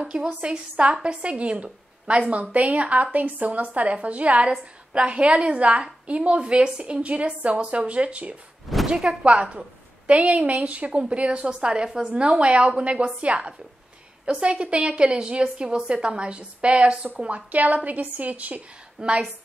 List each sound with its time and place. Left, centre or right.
0.1 s a woman's voice: right
8.6 s a sound: centre
9.2 s a woman's voice: right